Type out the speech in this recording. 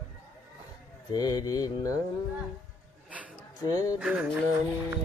तेरे नाम, तेरे नाम।